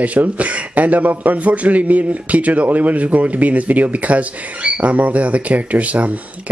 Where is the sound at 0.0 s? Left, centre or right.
Right.